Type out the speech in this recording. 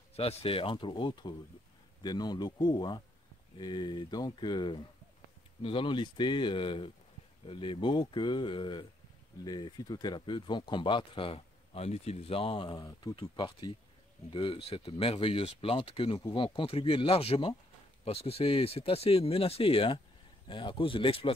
Ça, c'est entre autres des noms locaux, hein. Et donc, nous allons lister les maux que les phytothérapeutes vont combattre en utilisant tout ou partie de cette merveilleuse plante que nous pouvons contribuer largement parce que c'est assez menacé, hein, à cause de l'exploitation.